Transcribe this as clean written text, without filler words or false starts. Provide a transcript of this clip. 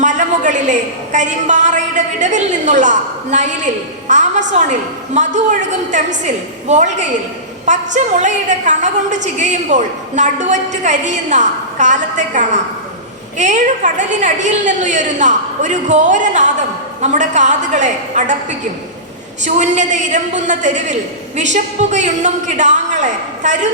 മലമുകളിലെ കരിമ്പാറയുടെ വിടവിൽ നിന്നുള്ള നൈലിൽ, ആമസോണിൽ, മധു ഒഴുകും തെംസിൽ, വോൾഗയിൽ പച്ചമുളയുടെ കണ കൊണ്ട് ചികയുമ്പോൾ നടുവറ്റ് കരിയുന്ന കാലത്തെ കാണാം. ഏഴു കടലിനടിയിൽ നിന്നുയരുന്ന ഒരു ഘോരനാദം നമ്മുടെ കാതുകളെ അടപ്പിക്കും. ശൂന്യത ഇരമ്പുന്ന തെരുവിൽ വിഷപ്പുകയുണ്ണും കിടാങ്ങളെ.